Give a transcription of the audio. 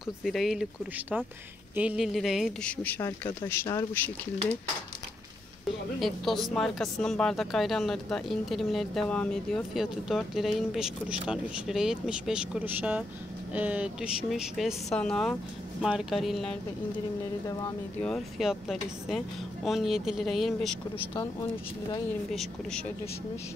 9 lira 50 kuruştan 50 liraya düşmüş arkadaşlar bu şekilde. Evet, Dost markasının bardak ayranları da indirimleri devam ediyor. Fiyatı 4 lira 25 kuruştan 3 lira 75 kuruşa düşmüş ve Sana margarinlerde indirimleri devam ediyor. Fiyatları ise 17 lira 25 kuruştan 13 lira 25 kuruşa düşmüş.